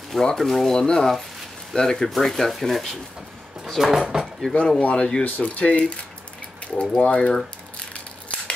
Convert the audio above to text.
Rock and roll enough that it could break that connection. So you're going to want to use some tape or wire.